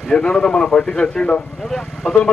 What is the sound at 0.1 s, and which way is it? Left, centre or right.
Speech, centre.